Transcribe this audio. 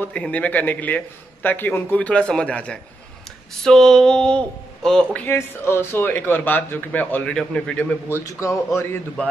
हिंदी में करने के लिए, ताकि उनको भी थोड़ा समझ आ जाए। सो ओके, सो एक और बात जो कि मैं ऑलरेडी अपने वीडियो में बोल चुका हूँ और ये दोबारा।